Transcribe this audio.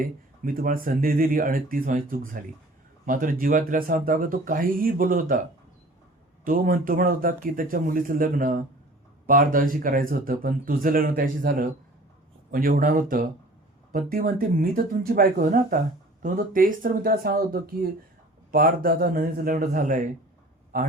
मी तुम्हाला संधी दिली आणि तीच माझी चूक झाली. मात्र जीवा तिला सांगतो, अगं तो काहीही बोलत होता. तो म्हणत होता की त्याच्या मुलीचं लग्न पार्थदादाशी करायचं होतं, पण तुझं लग्न त्याशी झालं म्हणजे होणार होतं. पण ती म्हणते, मी तर तुमची बायको आहे ना आता. तो म्हणतो, तेच तर मी त्याला सांगत होतो की पार्थदादा नंदिनीचं लग्न झालंय. आणि.